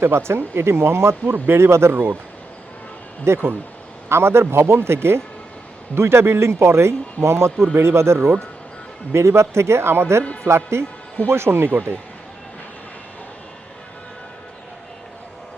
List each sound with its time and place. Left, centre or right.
0.0 s speech: right
3.2 s speech: right